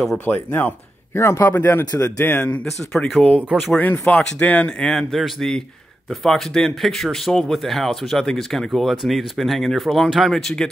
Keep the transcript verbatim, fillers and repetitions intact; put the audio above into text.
Silver plate. Now, here I'm popping down into the den. This is pretty cool. Of course, we're in Fox Den, and there's the, the Fox Den picture sold with the house, which I think is kinda cool. That's neat. It's been hanging there for a long time. It should get